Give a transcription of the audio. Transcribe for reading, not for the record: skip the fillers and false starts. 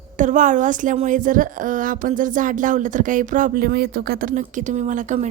तर वाळू असल्यामुळे जर आपण जर झाड लावलं तर काही प्रॉब्लेम येतो का? तर नक्की तुम्ही मला कमेंट.